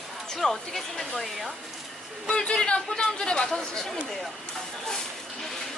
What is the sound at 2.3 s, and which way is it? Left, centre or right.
Speech, left.